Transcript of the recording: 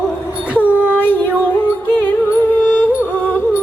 เคยอยู่กิน